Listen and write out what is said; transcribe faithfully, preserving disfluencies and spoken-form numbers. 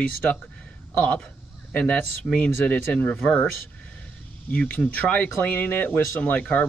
Stuck up, and that means that it's in reverse. You can try cleaning it with some like carbon.